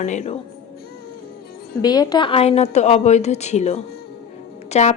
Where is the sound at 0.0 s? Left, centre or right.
Left.